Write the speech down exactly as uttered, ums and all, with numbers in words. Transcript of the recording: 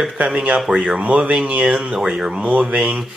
Coming up, or you're moving in, or you're moving.